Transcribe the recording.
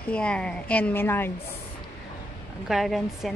Here in Menards Garden Center.